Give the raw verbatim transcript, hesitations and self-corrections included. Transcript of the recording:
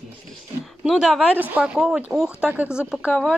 Ну, давай распаковывать. Ух, так их запаковали.